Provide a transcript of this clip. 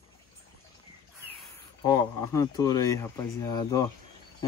Ó, a Rantora aí, rapaziada, ó.